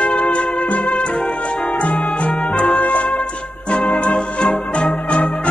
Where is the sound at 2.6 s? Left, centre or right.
Left.